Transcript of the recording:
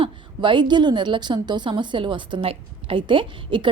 వైద్యులు నిర్లక్ష్యంతో సమస్యలు వస్తున్నాయి. అయితే ఇక్కడ.